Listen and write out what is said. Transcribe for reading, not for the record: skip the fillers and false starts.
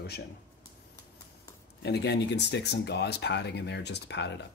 And again, you can stick some gauze padding in there just to pad it up.